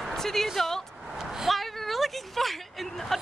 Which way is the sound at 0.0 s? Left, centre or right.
Centre.